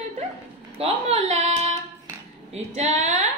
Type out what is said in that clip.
এটা কমলা, এটা।